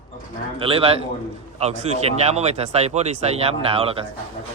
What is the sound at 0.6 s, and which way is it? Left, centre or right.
Speech, centre.